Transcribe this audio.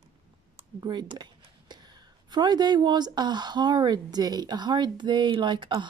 Great day. Friday was a hard day. A hard day, like a.